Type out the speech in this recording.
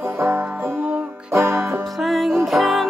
Walk the plank and